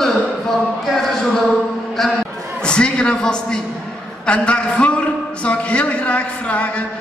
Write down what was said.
Van Keizer Joël en zeker en vast niet. En daarvoor zou ik heel graag vragen.